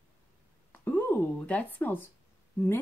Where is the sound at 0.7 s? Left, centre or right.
Left.